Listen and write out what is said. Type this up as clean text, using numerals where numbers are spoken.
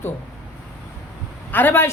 আরে ভাই।